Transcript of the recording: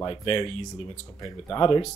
like very easily when it's compared with the others.